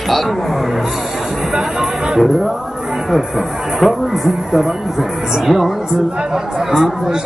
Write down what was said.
Kommen Sie dabei selbst. Hier heute an der